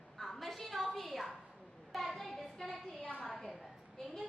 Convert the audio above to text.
ആ machine of ചെയ്യാം. Disconnect ചെയ്യാൻ മറക്കരുത്. എങ്കിൽ.